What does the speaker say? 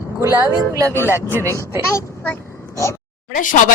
গুলাবি গুলাবি লাগছে দেখতে। আমরা সবাই।